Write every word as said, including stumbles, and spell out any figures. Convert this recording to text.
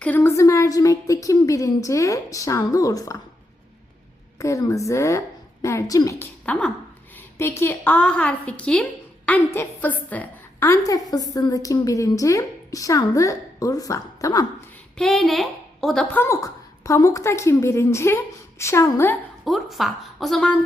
Kırmızı mercimekte kim birinci? Şanlıurfa. Kırmızı mercimek. Tamam. Peki A harfi kim? Antep fıstığı. Antep fıstığında kim birinci? Şanlıurfa. Tamam. P ne? O da pamuk. Pamukta kim birinci? Şanlıurfa. O zaman